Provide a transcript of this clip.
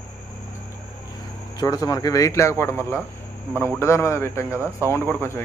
చూడొచ్చు, మనకి వెయిట్ లేకపోవడం వల్ల మనం వుడ్ దాని మీద పెట్టాం కదా, సౌండ్ కూడా కొంచెం.